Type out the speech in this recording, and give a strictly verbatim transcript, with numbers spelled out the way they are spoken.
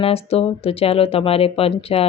નાસ્તો. તો ચાલો, તમારે પણ ચા.